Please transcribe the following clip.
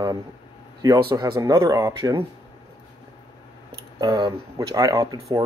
He also has another option, which I opted for.